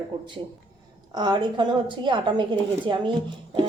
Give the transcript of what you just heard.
করছি। আর এখানে হচ্ছে কি আটা মেখে রেখেছি আমি।